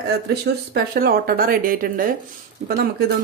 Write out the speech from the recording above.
Thrissur special ഓട്ടട ready ആയിട്ടുണ്ട്. ഇപ്പം നമുക്കിതൊന്ന്